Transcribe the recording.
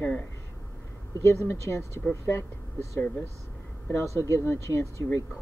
Parish. It gives them a chance to perfect the service. It also gives them a chance to record.